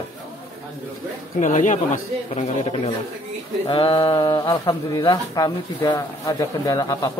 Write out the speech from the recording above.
Kendalanya apa, Mas? Barangkali ada kendala. Alhamdulillah kami tidak ada kendala apapun.